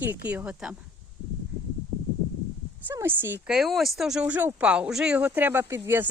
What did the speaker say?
Скільки його там? Самосійка. І ось то вже впав, вже його треба підв'язати.